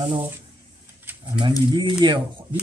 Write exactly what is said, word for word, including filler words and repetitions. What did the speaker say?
那么你这个也。